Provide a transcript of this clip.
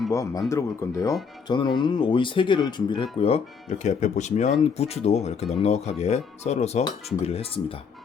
한번 만들어 볼 건데요. 저는 오늘 오이 3개를 준비를 했고요. 이렇게 옆에 보시면 부추도 이렇게 넉넉하게 썰어서 준비를 했습니다.